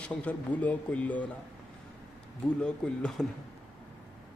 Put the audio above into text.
সংসার ভুলও করল না, ভুলও করল না।